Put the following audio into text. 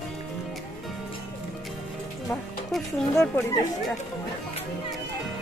বাহ, খুব সুন্দর পরিবেশটা।